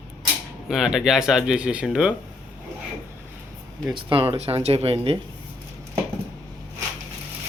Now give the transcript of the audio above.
అట్ట gas off చేసేసిండు, దించుతున్నాడు. శాంతి అయిపోయింది.